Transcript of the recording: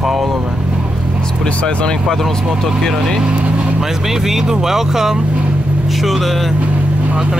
Paulo, velho. Os policiais dando enquadro nos motoqueiros ali. Mas bem-vindo, welcome to the.